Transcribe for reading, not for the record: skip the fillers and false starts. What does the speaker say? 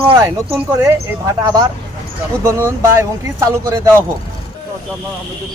পুনরায় নতুন করে এই ভাটা আবার উদ্বোধন বা এবং কি চালু করে দেওয়া হোক।